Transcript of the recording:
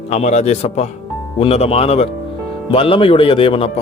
ஆமா ராஜேஷ் அப்பா, உன்னதமானவர், வல்லமையுடைய தேவன் அப்பா.